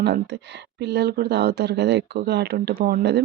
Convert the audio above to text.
అంతే. పిల్లలు కూడా తాగుతారు కదా, ఎక్కువ ఘాటు ఉంటే బాగుండదు.